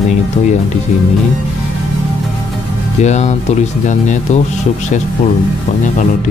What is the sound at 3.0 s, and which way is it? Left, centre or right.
Speech, left.